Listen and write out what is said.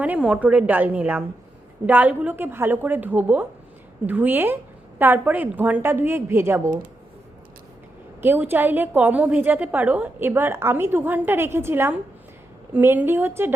মানে মটরের ডাল নিলাম। ডালগুলোকে ভালো করে ধোবো, ধুয়ে তারপরে ঘন্টা দুয়েক ভেজাবো। কেউ চাইলে কমও ভেজাতে পারো। এবার আমি 2 ঘন্টা রেখেছিলাম। মেনলি হচ্ছে।